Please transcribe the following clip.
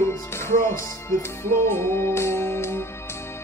Cross the floor.